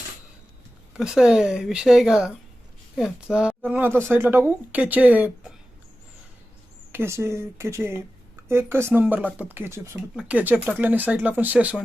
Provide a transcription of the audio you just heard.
कसं आहे विषय का याचा? तर आता साईडला टाकू ketchup. Ketchup, ketchup एकच नंबर लागतात केचप सोबत. केचप टाकल्याने साईडला पण शेजवान.